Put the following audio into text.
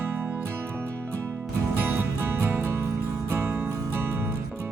(no speech)